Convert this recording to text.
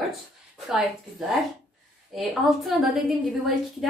Gayet güzel. Altına da dediğim gibi Waikiki'den